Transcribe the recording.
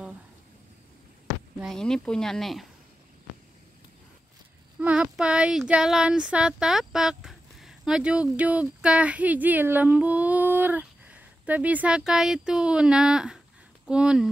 Nah, ini punya Nek. Mapai jalan satapak ngajugjug ka hiji lembur, teu bisa kaituna kun.